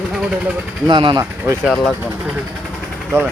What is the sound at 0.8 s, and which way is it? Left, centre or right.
Speech, right.